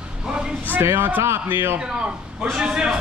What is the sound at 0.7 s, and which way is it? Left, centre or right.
A man's voice, right.